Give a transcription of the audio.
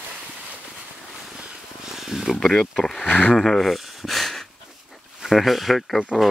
Доброе утро. Kas.